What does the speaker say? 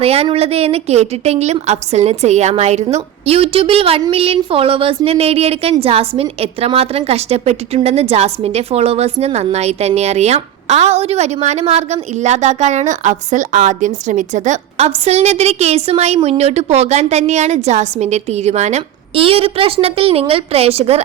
പറയാനുള്ളത് എന്ന് കേട്ടിട്ടെങ്കിലും അഫ്സലിന് ചെയ്യാമായിരുന്നു. യൂട്യൂബിൽ 1 മില്യൺ ഫോളോവേഴ്സിനെ നേടിയെടുക്കാൻ ജാസ്മിൻ എത്രമാത്രം കഷ്ടപ്പെട്ടിട്ടുണ്ടെന്ന് ജാസ്മിന്റെ ഫോളോവേഴ്സിന് നന്നായി തന്നെ അറിയാം. ആ ഒരു വരുമാന മാർഗം ഇല്ലാതാക്കാനാണ് അഫ്സൽ ആദ്യം ശ്രമിച്ചത്. അഫ്സലിനെതിരെ കേസുമായി മുന്നോട്ട് പോകാൻ തന്നെയാണ് ജാസ്മിന്റെ തീരുമാനം. ഈ ഒരു പ്രശ്നത്തിൽ നിങ്ങൾ പ്രേക്ഷകർ